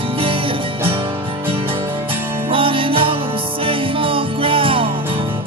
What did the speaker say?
Year, running over the same old ground.